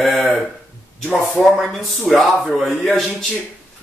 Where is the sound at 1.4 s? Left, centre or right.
Centre.